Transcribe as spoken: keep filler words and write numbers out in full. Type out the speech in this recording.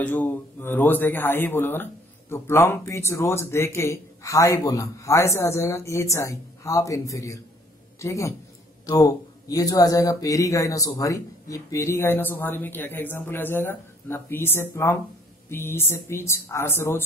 जो रोज देके हाई ही बोलोगे ना, तो प्लम पीच रोज दे के हाई बोला, हाई से आ जाएगा H I, half inferior, ठीक है। तो ये जो आ जाएगा पेरीगाइनस ओवरी, ये पेरीगाइनस ओवरी में क्या क्या एग्जाम्पल आ जाएगा ना, पी से plum, P E से पीच, are से रोज।